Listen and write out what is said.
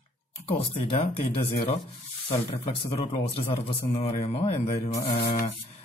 Cos theta, theta zero. So electric flux through closed surface എന്ന് പറയുമ്പോൾ എന്തായാലും?